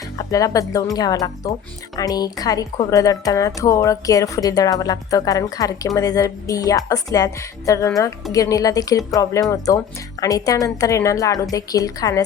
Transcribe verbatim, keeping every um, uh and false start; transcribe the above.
आपल्याला बदलवून घ्यावा लागतो. आणि खारीक खोबरं दळताना थोडं केअरफुली दळावं लागतं, कारण खारकेमध्ये जर बिया असल्यात तर ना गिरणीला देखील प्रॉब्लेम होतो. आणि त्यानंतर आहे ना लाडू देखील खाण्यास.